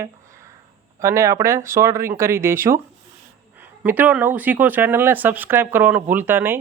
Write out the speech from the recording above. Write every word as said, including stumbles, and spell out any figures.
અને આપણે સોલ્ડરિંગ કરી દઈશું. મિત્રો, નવું શીખો ચેનલને સબસ્ક્રાઈબ કરવાનું ભૂલતા નહીં.